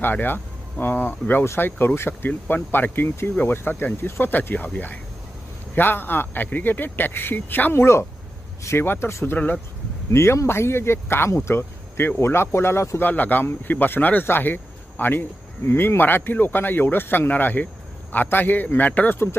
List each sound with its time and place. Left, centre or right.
0.0 s speech: left
13.0 s speech: left